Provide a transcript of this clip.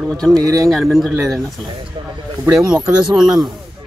వచ్చిన నీరేం కనిపించట్లేదండి అసలు. ఇప్పుడేమో మొక్క దశలో ఉన్నాము.